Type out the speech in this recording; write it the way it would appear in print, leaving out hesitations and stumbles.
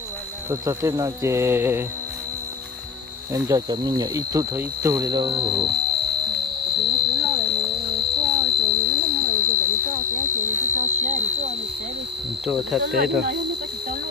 Tôi cho tên nó chỉ em cho mình nhỏ ít tu thôi, ít tu đi đâu. Tôi thật tế rồi.